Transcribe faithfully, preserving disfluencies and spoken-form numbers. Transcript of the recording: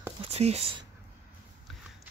What's this?